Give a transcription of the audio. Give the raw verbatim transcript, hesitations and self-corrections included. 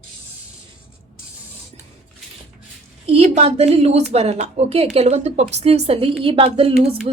ಈ ಭಾಗದಲ್ಲಿ ಲೂಸ್ ಬರಲ್ಲ. ಓಕೆ, ಕೆಲವೊಂದು ಪಫ್ ಸ್ಲೀವ್ಸಲ್ಲಿ ಈ ಭಾಗದಲ್ಲಿ ಲೂಸ್.